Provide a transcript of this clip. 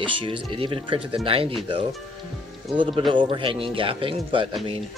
Issues. It even printed the 90 though. A little bit of overhanging gapping, but I mean,